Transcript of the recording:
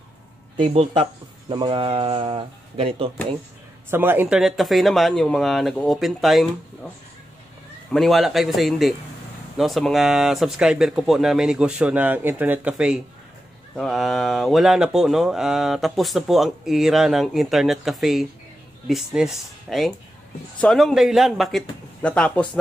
Tabletop na mga ganito. Okay? Sa mga internet cafe naman, yung mga nag-open time, no? Maniwala kayo sa hindi, no? Sa mga subscriber ko po na may negosyo ng internet cafe, no? Wala na po, no? Tapos na po ang era ng internet cafe business. Okay? So anong dahilan bakit natapos na?